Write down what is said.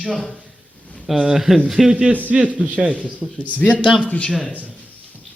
А, где у тебя свет включается, слушай? Свет там включается.